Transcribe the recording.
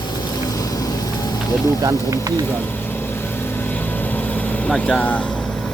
เดี๋ยวดูการถมที่ก่อน น่าจะ